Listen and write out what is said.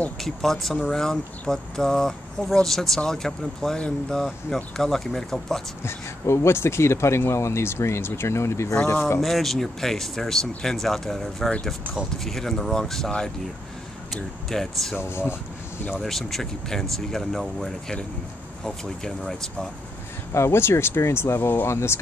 Key putts on the round, but overall just hit solid, kept it in play, and got lucky, made a couple putts. Well, what's the key to putting well on these greens, which are known to be very difficult? Managing your pace. There's some pins out there that are very difficult. If you hit it on the wrong side, you're dead. So there's some tricky pins, so you got to know where to hit it and hopefully get in the right spot. What's your experience level on this